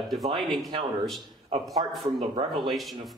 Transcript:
Divine encounters apart from the revelation of